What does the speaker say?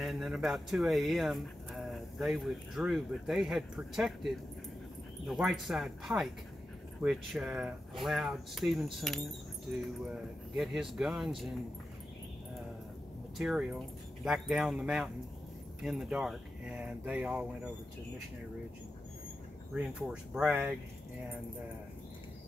And then about 2 a.m. They withdrew, but they had protected the Whiteside Pike, which allowed Stevenson to get his guns and material back down the mountain in the dark, and they all went over to Missionary Ridge and reinforced Bragg, and